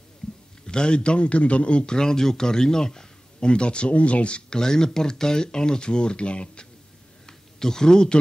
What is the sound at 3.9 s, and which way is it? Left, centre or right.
Speech, left.